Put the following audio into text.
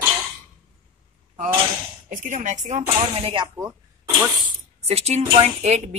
और इसकी जो मैक्सिमम पावर मिलेगी आपको वो 16.8।